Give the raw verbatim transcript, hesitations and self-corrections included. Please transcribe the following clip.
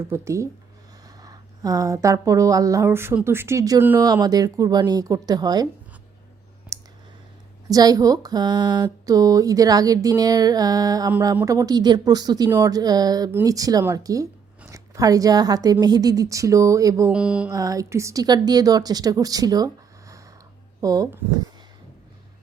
প্রতি। তারপরও আল্লাহর সন্তুষ্টির জন্য আমাদের কুরবানি করতে হয়। যাই হোক, তো ঈদের আগের দিনের আমরা মোটামুটি ঈদের প্রস্তুতি নেওয়ার নিচ্ছিলাম আর কি। ফারিজা হাতে মেহেদি দিচ্ছিল এবং একটু স্টিকার দিয়ে দেওয়ার চেষ্টা করছিল ও।